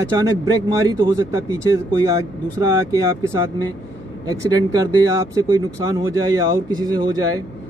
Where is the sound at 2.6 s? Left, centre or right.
Centre.